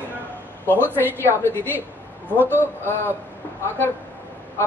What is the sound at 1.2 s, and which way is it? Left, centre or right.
Speech, left.